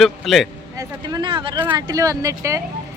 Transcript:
അല്ലേ? സത്യം പറഞ്ഞാൽ അവരുടെ നാട്ടിൽ വന്നിട്ട്.